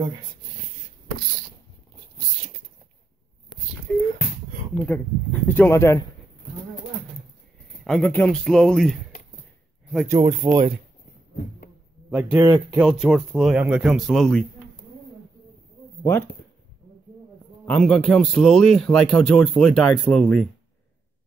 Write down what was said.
God, guys. Oh my god, he's still not dead. I'm gonna kill him slowly. Like George Floyd. Like Derek killed George Floyd, I'm gonna kill him slowly. What? I'm gonna kill him slowly, like how George Floyd died slowly.